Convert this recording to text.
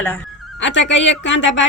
आता काही एक कांदा.